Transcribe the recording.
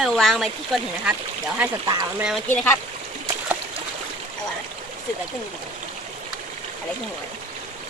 วางไปที่ก้อนหินนะครับ เดี๋ยวให้สตาร์มันมากินนะครับ เอาไว้สึกอะไรขึ้น อะไรขึ้นหัว